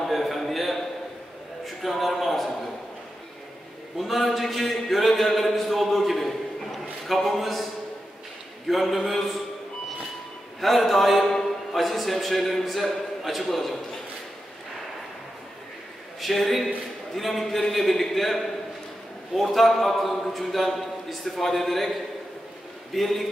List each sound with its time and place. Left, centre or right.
0.0 s a sound: centre
4.0 s a sound: centre
8.6 s speech: centre
10.6 s speech: centre
16.2 s speech: centre
22.9 s speech: centre